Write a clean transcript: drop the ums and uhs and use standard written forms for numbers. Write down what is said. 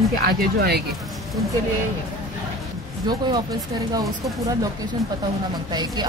उनके आगे जो आएगी उनके लिए जो कोई ऑफेंस करेगा उसको पूरा लोकेशन पता होना मांगता है कि।